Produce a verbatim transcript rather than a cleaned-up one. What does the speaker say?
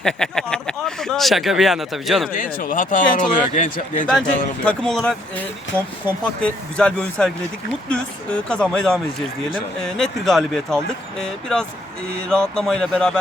Arda, Arda da Şaka bir yana tabii canım. Genç oldu, hatalar oluyor. Genç olarak- Genç, genç hatalar oluyor. Bence takım olarak e, kom- kompakt ve güzel bir oyun sergiledik. Mutluyuz. E, kazanmaya devam edeceğiz diyelim. E, net bir galibiyet aldık. E, biraz e, rahatlamayla beraber.